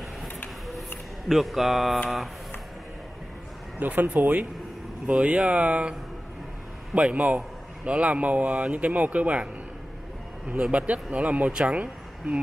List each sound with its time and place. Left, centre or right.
1.3 s speech: centre
3.8 s speech: right
10.5 s speech: right